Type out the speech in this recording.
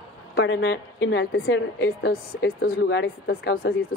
Para enaltecer estos lugares, estas causas y estos